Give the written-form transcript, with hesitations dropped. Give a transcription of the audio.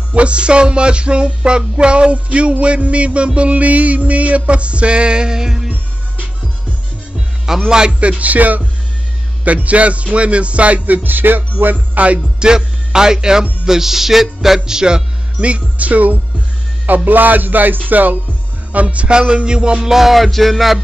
With so much room for growth, you wouldn't even believe me if I said it. I'm like the chip that just went inside the chip when I dip. I am the shit that you need to oblige thyself. I'm telling you I'm large and I